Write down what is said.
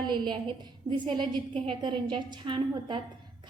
आलेले आहेत. दिसायला जितक्या ह्या करंज्या छान होतात.